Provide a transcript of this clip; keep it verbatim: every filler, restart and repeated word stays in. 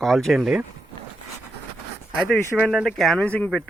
Call చేయండి. అయితే విషయం ఏంటంటే, క్యాన్వసింగ్ పెట్టు.